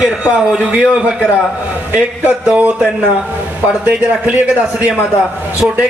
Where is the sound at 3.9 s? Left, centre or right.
Right.